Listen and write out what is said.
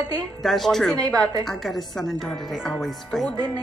That's true. I got a son and daughter. They always fight.